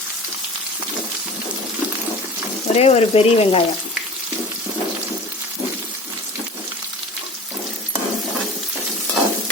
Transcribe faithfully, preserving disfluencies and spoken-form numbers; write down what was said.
ஒரே ஒரு பெரிய வெங்காயம்.